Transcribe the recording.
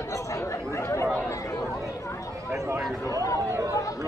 That's all you're doing.